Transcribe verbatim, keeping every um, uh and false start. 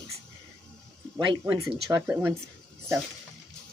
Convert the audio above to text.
White ones and chocolate ones. So.